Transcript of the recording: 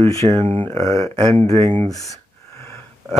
Endings.